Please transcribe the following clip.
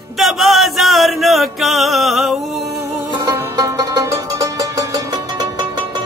د بازار نه کاو.